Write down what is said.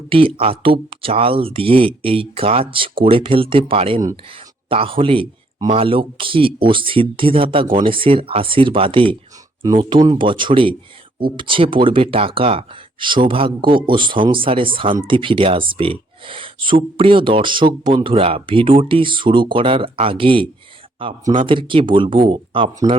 আতপ চাল দিয়ে এই কাজ করে ফেলতে পারেন, তাহলে মা লক্ষ্মী ও সিদ্ধিদাতা গণেশের আশীর্বাদে নতুন বছরে উপচে পড়বে টাকা, সৌভাগ্য ও সংসারে শান্তি ফিরে আসবে। সুপ্রিয় দর্শক বন্ধুরা, ভিডিওটি শুরু করার আগে আপনাদেরকে বলবো, আপনারা।